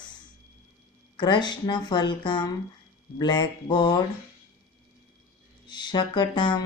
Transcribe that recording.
कृष्णफलकम, black board, शकटम।